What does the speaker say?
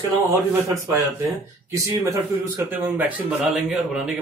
इसके अलावा और भी मेथड्स पाए जाते हैं। किसी भी मेथड को यूज करते हुए हम वैक्सीन बना लेंगे और बनाने के।